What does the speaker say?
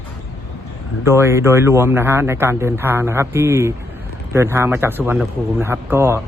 โดยรวมนะฮะในการเดินทางนะครับที่ เดินทางมาจากสุวรรณภูมินะครับ ก็